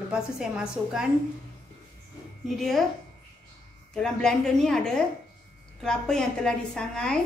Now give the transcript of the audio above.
Lepas tu saya masukkan, ni dia, dalam blender ni ada kelapa yang telah disangai.